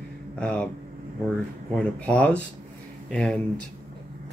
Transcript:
We're going to pause and